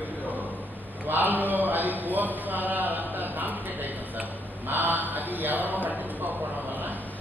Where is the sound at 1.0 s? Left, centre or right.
Right.